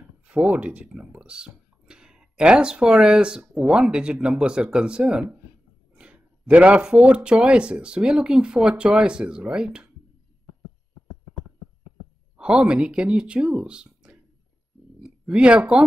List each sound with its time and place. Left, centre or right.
0.5 s speech: centre
3.9 s speech: centre
5.9 s a sound: centre
7.2 s speech: centre
12.4 s speech: centre
15.0 s speech: centre